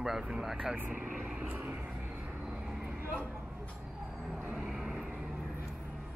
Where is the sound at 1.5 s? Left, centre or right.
Right.